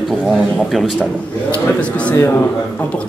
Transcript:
Pour remplir le stade. Ouais, parce que c'est important.